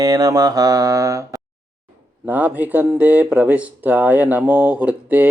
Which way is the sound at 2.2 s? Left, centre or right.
Right.